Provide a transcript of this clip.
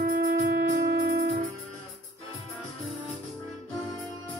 (no speech)